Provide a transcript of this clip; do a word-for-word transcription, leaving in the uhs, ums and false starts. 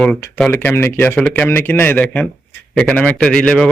Volt. তাহলে কেমনে কি, আসলে কেমনে কি না, এই দেখেন এখানে আমি একটা রিলে ব্যবহার।